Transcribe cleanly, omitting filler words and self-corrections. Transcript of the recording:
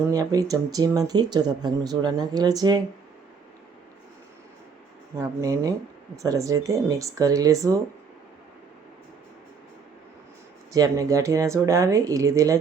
આપણી ચમચીમાંથી ચોથા ભાગનો સોડા નાખેલો છે. આપણે એને સરસ રીતે મિક્સ કરી લઈશું. જે આપણે ગાંઠિયાના સોડા આવે એ લીધેલા.